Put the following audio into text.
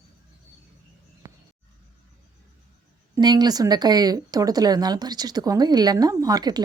நீங்களும் சுண்டைக்காய் தோட்டத்தில் இருந்தாலும் பறித்து எடுத்துக்கோங்க, இல்லைன்னா மார்க்கெட்டில்.